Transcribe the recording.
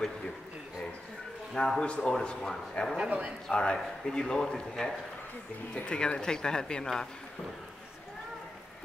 With you. Okay. Now, who's the oldest one? Evelyn? Evelyn. All right. Can you lower the head? Can you take To get it, take the headband off.